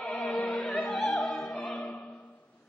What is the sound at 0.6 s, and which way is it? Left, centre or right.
Opera, centre.